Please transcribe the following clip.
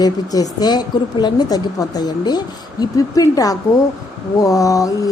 చేపిచ్చేస్తే కురుపులన్నీ తగ్గిపోతాయండి. ఈ పిప్పింటాకు.